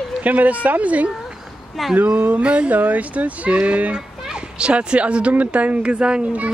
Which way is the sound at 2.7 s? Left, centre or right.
Right.